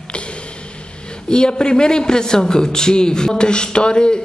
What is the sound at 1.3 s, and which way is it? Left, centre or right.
A man's voice, left.